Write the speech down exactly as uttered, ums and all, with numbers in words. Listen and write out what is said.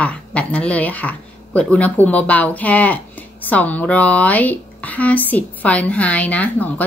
แบบนั้นเลยค่ะ เปิดอุณหภูมิเบาๆแค่ สองร้อยห้าสิบ ฟาเรนไฮต์นะหน่องก็